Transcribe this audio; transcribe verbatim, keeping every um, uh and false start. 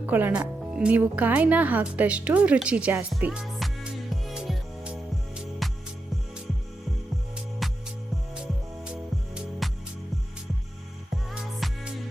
ಕೊಳ್ಳೋಣ. ನೀವು ಕಾಯಿನ ಹಾಕಿದಷ್ಟು ರುಚಿ ಜಾಸ್ತಿ.